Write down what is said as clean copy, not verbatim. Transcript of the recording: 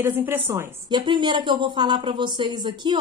Impressões. E a primeira que eu vou falar pra vocês aqui,